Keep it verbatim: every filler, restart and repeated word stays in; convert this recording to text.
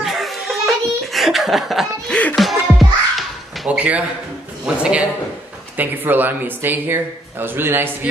Well, Kira, once again, thank you for allowing me to stay here. That was really nice of you.